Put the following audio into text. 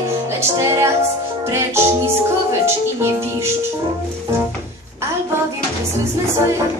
Lecz teraz precz, nie skowycz i nie piszcz, albowiem złe zmysły.